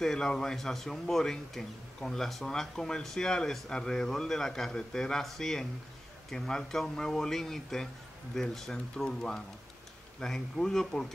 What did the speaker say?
La urbanización Borinquen, con las zonas comerciales alrededor de la carretera 100, que marca un nuevo límite del centro urbano. Las incluyo porque